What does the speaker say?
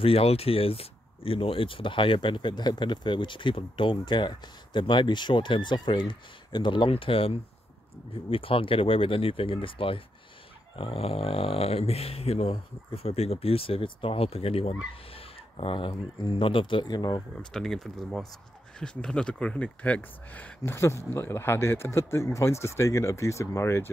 Reality is, it's for the higher benefit, their benefit, which people don't get. There might be short-term suffering. In the long term, we can't get away with anything in this life. I mean, if we're being abusive, it's not helping anyone. None of the, I'm standing in front of the mosque. None of the Quranic texts, none of the hadith, nothing points to staying in an abusive marriage.